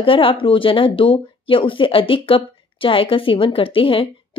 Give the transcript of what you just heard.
अगर आप रोजाना 2 या उससे अधिक कप चाय का सेवन करते हैं तो।